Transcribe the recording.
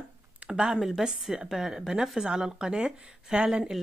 بعمل بس بنفذ على القناة فعلا.